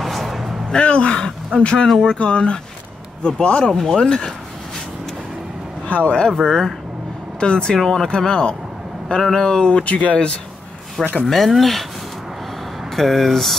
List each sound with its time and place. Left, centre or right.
0.0 s a sound: centre
0.7 s speech: left
1.9 s speech: centre
2.2 s speech: left
3.7 s speech: centre
4.0 s speech: left
5.9 s speech: left
6.4 s speech: centre
7.3 s speech: left; by 8.1 s centre
8.2 s speech: left
9.8 s speech: left
11.2 s speech: centre
12.9 s speech: centre